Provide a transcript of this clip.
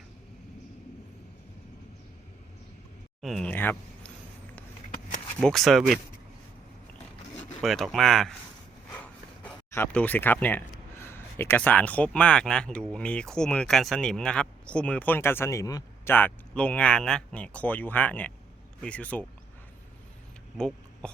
นะครับ book service เปิดออกมา ครับดูสิครับเนี่ย เอกสารครบมากนะ ดูมีคู่มือกันสนิมนะครับ คู่มือพ่นกันสนิมจากโรงงานนะเนี่ยโคยูฮะเนี่ย อีซูซุ book.